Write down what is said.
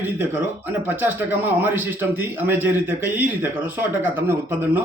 રીતે કરો અને 50%માં અમારી સિસ્ટમથી અમે જે રીતે કહીએ એ રીતે કરો, 100% તમને ઉત્પાદનનો.